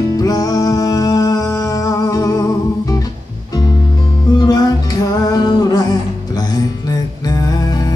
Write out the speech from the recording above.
เปล่า รักเขาแรกแปลกนักหนา